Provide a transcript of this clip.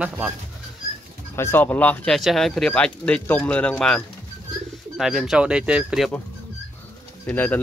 ណាបាទហើយសប្រឡោះចេះចេះហើយព្រៀបអាចដេកទុំលើនឹងបានតែវាមិនចូលដេកទេព្រៀបវានៅតែ។